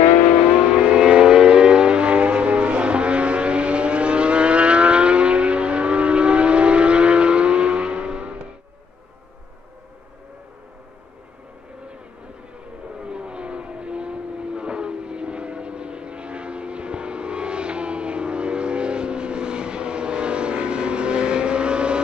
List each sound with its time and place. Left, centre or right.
0.4 s vehicle: centre
13.0 s vehicle: right